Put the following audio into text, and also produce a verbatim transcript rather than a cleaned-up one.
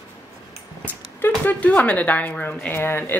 Do, do, do. I'm in the dining room and it